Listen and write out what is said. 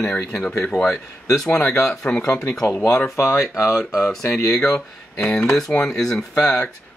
Kindle Paperwhite. This one I got from a company called Waterfi out of San Diego, and this one is in fact